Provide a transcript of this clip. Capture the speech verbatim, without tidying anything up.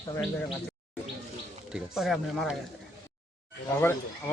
সব এক জায়গায় বাঁধছে। ঠিক আছে। পরে আপনি মারা গেছে। আবার।